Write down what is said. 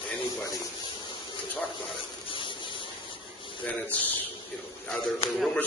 Anybody to talk about it, then it's, you know, are there rumors?